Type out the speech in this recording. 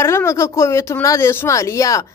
Baarlamaanka 11aad ee Soomaaliya.